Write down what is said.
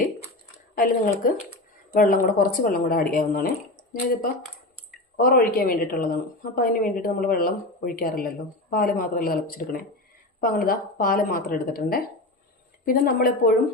അതിൽ നിങ്ങൾക്ക് വെള്ളം കൂടെ, കുറച്ച് വെള്ളം കൂടെ ആഡ് ചെയ്യാവുന്നതാണ്. ഞാനിതിപ്പോൾ ഉറ ഒഴിക്കാൻ വേണ്ടിയിട്ടുള്ളതാണ്. അപ്പോൾ അതിന് വേണ്ടിയിട്ട് നമ്മൾ വെള്ളം ഒഴിക്കാറില്ലല്ലോ, പാല് മാത്രമല്ല തിളപ്പിച്ചെടുക്കണേ. അപ്പോൾ അങ്ങനെ ഇതാ പാല് മാത്രം എടുത്തിട്ടുണ്ട്. പിന്നെ നമ്മളെപ്പോഴും